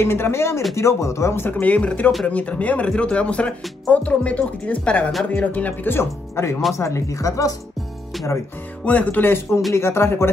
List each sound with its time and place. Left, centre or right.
0.0 s speech: left
1.6 s speech: left
5.9 s speech: left
6.8 s speech: left
8.8 s speech: left